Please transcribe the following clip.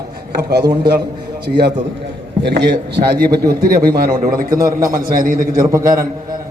അപ്പോൾ അതുകൊണ്ടാണ് ചെയ്യാത്തത്. എനിക്ക് ഷാജിയെ പറ്റി ഒത്തിരി അഭിമാനമുണ്ട്. ഇവിടെ നിൽക്കുന്നവരെല്ലാം മനസ്സിലായി, നീ ഇതൊക്കെ ചെറുപ്പക്കാരൻ.